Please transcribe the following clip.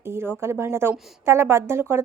ఈ రోకలి బండతో తల బద్దలు.